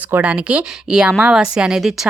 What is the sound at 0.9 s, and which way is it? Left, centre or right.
Speech, centre.